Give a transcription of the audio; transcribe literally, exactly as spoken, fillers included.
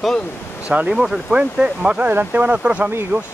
Salimos del puente, más adelante van otros amigos.